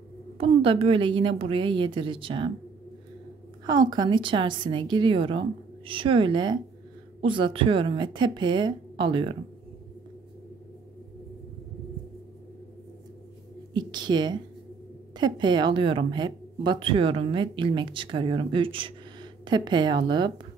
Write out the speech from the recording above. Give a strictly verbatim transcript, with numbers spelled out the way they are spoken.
Bunu da böyle yine buraya yedireceğim. Halkanın içerisine giriyorum. Şöyle uzatıyorum ve tepeye alıyorum. iki, tepeye alıyorum hep, batıyorum ve ilmek çıkarıyorum. üç, tepeye alıp.